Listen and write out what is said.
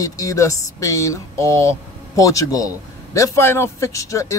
Either Spain or Portugal. Their final fixture in